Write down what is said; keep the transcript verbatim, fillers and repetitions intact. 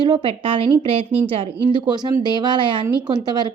లో పెట్టాలని ప్రయత్నించారు. ఇందుకోసం దేవాలయాన్ని కొంతవరకు.